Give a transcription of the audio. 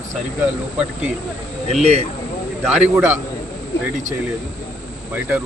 సరిగ్గా లోపలికి వెళ్ళే దారి కూడా రెడీ చేయలేదు. బయట.